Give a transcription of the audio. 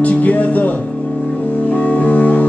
Together.